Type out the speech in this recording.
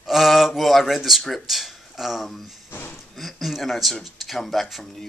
Well, I read the script, and I'd sort of come back from New